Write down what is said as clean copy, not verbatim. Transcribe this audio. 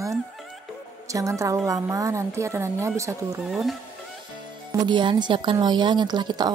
Jangan terlalu lama, nanti adonannya bisa turun. Kemudian siapkan loyang yang telah kita